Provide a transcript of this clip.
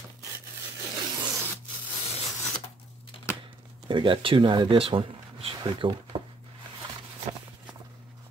And we got 2.9 of this one, which is pretty cool.